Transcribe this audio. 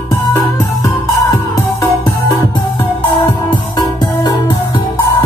(no speech)